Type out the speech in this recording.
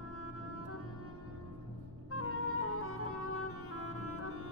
(no speech)